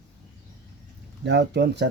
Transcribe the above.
ดาวโจรส